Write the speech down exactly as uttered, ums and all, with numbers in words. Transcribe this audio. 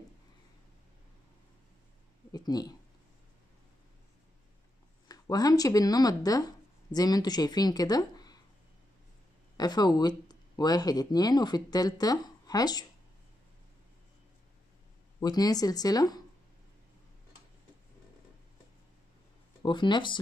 اتنين. وهمشي بالنمط ده زي ما انتوا شايفين كده، أفوت واحد اتنين، وفي التالتة حشو واتنين سلسلة، وفي نفس.